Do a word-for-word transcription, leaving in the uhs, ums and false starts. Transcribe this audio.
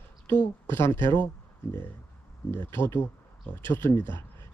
또 그 상태로 이제, 이제 둬도 어, 좋습니다.